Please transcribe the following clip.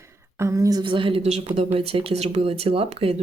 А мені взагалі дуже подобається, як я зробила ці лапки. Я